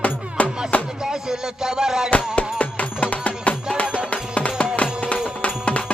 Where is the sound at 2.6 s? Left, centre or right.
Left.